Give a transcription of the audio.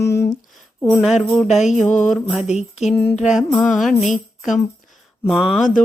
உணர்வுடையோர் மதிக்கின்ற மாணிக்கம். மாது.